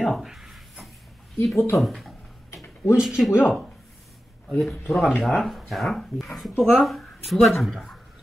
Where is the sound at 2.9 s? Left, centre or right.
Centre.